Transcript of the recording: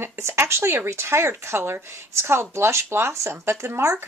It's actually a retired color. It's called Blush Blossom, but the marker